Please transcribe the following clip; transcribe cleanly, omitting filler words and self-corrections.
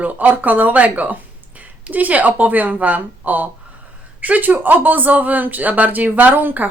Orkonowego. Dzisiaj opowiem Wam o życiu obozowym, a bardziej warunkach.